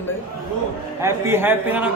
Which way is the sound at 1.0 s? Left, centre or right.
Centre.